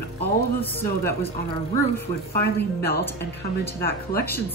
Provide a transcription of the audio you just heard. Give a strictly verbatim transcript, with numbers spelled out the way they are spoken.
All the snow that was on our roof would finally melt and come into that collection.